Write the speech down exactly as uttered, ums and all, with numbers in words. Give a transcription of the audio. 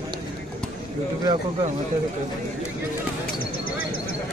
ಯೂಟ್ಯೂಬಿಗೆ ಹಾಕೋಕ ಮತ್ತೆ ಅದಕ್ಕೆ.